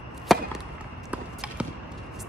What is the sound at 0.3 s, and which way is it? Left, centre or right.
Chop, centre.